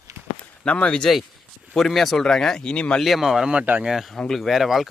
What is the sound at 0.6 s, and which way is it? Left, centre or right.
Speech, centre.